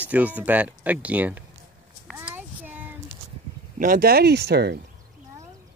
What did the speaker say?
Steals the bat again. My turn. Now Daddy's turn. No.